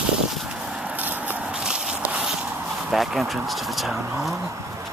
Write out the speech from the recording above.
Back entrance to the town hall.